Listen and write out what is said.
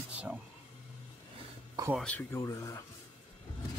So, of course, we go to the